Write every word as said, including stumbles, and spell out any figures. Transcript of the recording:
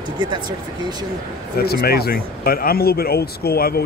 to get that certification. That's amazing. Platform. But I'm a little bit old school. I've always